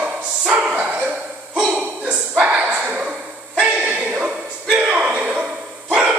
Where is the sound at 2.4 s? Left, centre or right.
Right.